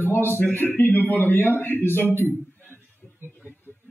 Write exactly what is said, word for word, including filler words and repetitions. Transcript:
France, ils ne volent rien, ils ont tout.